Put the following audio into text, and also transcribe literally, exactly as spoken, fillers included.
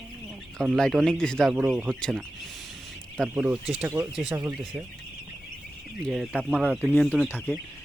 কারণ লাইট অনেক দিছে, তারপরেও হচ্ছে না। তারপরেও চেষ্টা চেষ্টা চলতেছে যে তাপমাত্রা যাতে নিয়ন্ত্রণে থাকে।